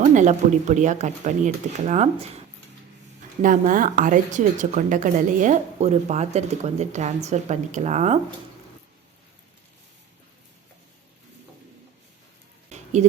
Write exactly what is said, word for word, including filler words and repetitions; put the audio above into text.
நல்லா பொடி பொடியாக கட் பண்ணி எடுத்துக்கலாம். நாம் அரைச்சி வச்ச கொண்டக்கடலையை ஒரு பாத்திரத்துக்கு வந்து ட்ரான்ஸ்ஃபர் பண்ணிக்கலாம். இது.